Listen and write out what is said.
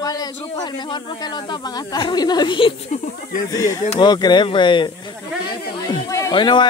El grupo es el mejor porque los dos van a estar arruinaditos. ¿Quién sigue? ¿Quién sigue? ¿Vos crees, pues? Hoy no va.